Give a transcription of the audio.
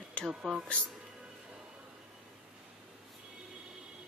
Toolbox.